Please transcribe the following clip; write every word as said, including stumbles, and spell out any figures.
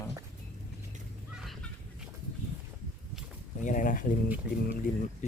ตรงนี้อะไรนะริมริมริม